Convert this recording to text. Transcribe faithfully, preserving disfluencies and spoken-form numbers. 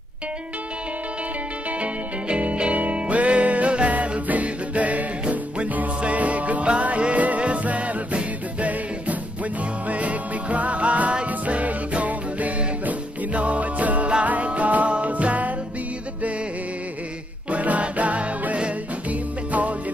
Well, that'll be the day when you say goodbye. Yes, that'll be the day when you make me cry. You say you're gonna leave. You know it's a lie, 'cause that'll be the day when I die. Well, you give me all your